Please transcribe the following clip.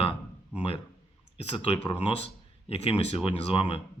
Мир. І це той прогноз, який ми сьогодні з вами.